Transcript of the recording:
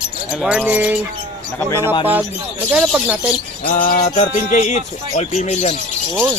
Hello. Morning. May mga Nakabay naman. pag. Magkano pag natin? 13K each. All female yan. Oh,